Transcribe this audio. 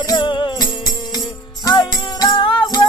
रे. Airavat.